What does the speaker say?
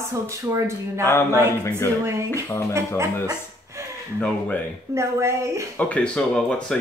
Household chore do you not like I'm not even doing? Gonna comment on this. No way. No way. Okay, so what say